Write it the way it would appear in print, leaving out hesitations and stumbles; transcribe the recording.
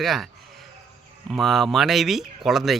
மனைவி, குழந்தை.